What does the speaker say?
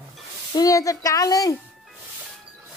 จูเนียร์จัดการเลย